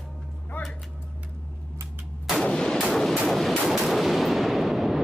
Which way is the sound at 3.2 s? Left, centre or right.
Centre.